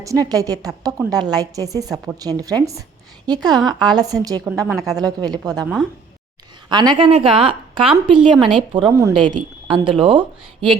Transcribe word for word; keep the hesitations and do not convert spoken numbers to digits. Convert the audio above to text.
నచ్చినట్లయితే తప్పకుండా లైక్ చేసి సపోర్ట్ చేయండి ఫ్రెండ్స్. ఇక ఆలస్యం చేయకుండా మన కథలోకి వెళ్ళిపోదామా? అనగనగా కాంపిల్యం అనే పురం ఉండేది. అందులో.